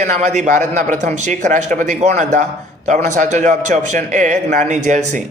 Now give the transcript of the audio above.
નીચેનામાંથી ભારતના પ્રથમ શીખ રાષ્ટ્રપતિ કોણ હતા? તો આપણો સાચો જવાબ છે ઓપ્શન એ, જ્ઞાની ઝૈલસિંહ.